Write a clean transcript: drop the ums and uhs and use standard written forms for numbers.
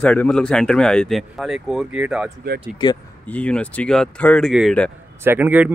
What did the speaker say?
Side में, मतलब centre में आ जाते हैं। एक और गेट आ चुका है, ठीक है। ये यूनिवर्सिटी का थर्ड गेट है। Second gate.